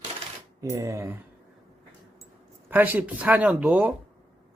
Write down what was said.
예. 84년도.